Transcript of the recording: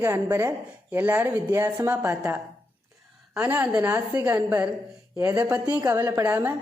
அன்பரை எல்லாரும் வித்தியாசமா பார்த்தா. ஆனா அந்த நாஸ்திக அன்பர் எதை பத்தியும் கவலைப்படாம.